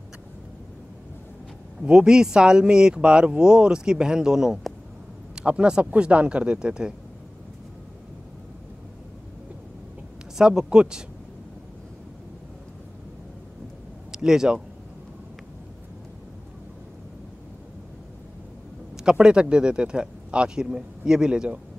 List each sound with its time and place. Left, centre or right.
1.8 s speech: centre
5.3 s speech: centre
10.3 s speech: centre
14.1 s speech: centre
18.9 s speech: centre